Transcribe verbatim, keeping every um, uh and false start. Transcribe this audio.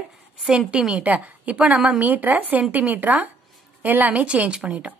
centimetre. இப்போ நம்ம மீட்டரை சென்டிமீட்டரா எல்லாமே சேஞ்ச் பண்ணிட்டோம்.